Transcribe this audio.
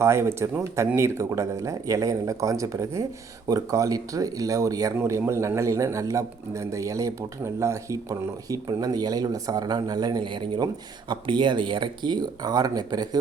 காய வச்சிடணும். தண்ணி இருக்கக்கூடாது அதில். இலையை நல்லா காஞ்ச பிறகு ஒரு 1/4 லிட்ரு இல்லை ஒரு 200 ml நல்லெண்ணெயில் நல்லா அந்த இலையை போட்டு நல்லா ஹீட் பண்ணணும். ஹீட் பண்ணால் அந்த இலையில உள்ள சாரெல்லாம் நல்லெண்ணெயில் இறங்கிடும். அப்படியே அதை இறக்கி ஆறின பிறகு.